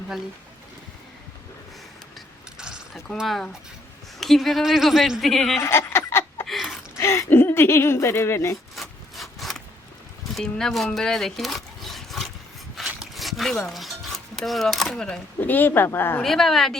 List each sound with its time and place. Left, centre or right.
3.2 s a woman's voice: centre
5.5 s a sound: left
6.4 s a sound: centre
6.9 s a sound: left
7.3 s speech: left
8.7 s sawing: centre
10.3 s speech: centre
12.7 s music: centre
15.4 s speech: left
16.2 s a woman's voice: centre